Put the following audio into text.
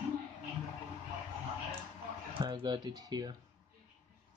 I got it here.